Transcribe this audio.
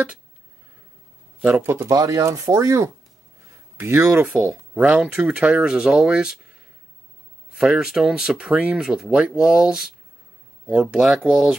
That'll put the body on for you. Beautiful. Round 2 tires as always. Firestone Supremes with white walls or black walls.